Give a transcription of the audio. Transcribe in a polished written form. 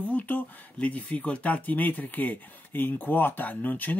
Dovuto, le difficoltà altimetriche in quota non ce ne